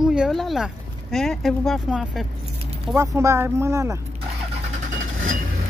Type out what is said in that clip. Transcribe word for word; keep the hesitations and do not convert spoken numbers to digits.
Mouye lala. Hein? Et vous pas font affaire. Vous pas font bagay moi lala.